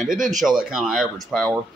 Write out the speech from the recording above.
It didn't show that kind of average power.